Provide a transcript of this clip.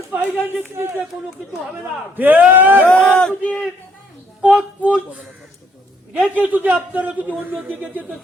বাইরের নেতৃত্বে কোনো কিছু হবে না। যদি পথ রেখে যদি আপনারা যদি অন্যদিকে যেতে।